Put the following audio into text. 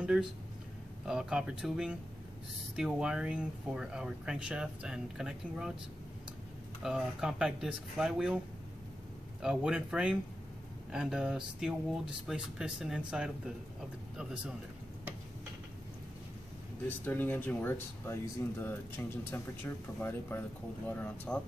Cylinders, copper tubing, steel wiring for our crankshaft and connecting rods, compact disc flywheel, a wooden frame, and a steel wool displacer piston inside of the cylinder. This Stirling engine works by using the change in temperature provided by the cold water on top.